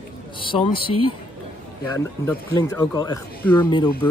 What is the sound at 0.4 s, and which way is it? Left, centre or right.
Speech, centre.